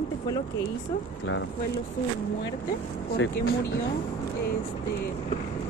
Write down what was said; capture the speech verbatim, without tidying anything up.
Fue lo que hizo, Claro. fue lo, su muerte, por Sí. qué murió, este.